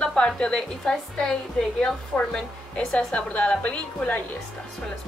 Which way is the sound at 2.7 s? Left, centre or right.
Left.